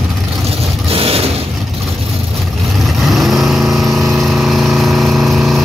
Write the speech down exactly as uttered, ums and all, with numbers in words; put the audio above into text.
(no speech)